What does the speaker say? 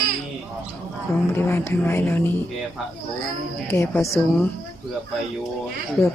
ของบริวารทั้งหลายเหล่านี้ แก่พระสงฆ์ แก่พระสงฆ์ เพื่อประโยชน์ เพื่อ